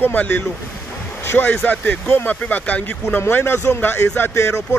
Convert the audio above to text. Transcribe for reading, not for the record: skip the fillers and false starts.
Koma lelo choix eza te. Goma mpe bakangi kuna, moyen nazonga eza te, aéroport.